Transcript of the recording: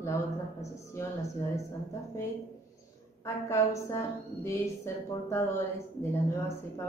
La otra falleció en la ciudad de Santa Fe a causa de ser portadores de la nueva cepa.